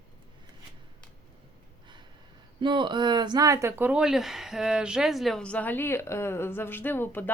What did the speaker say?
Ну, знаєте, король жезлів взагалі завжди випадає.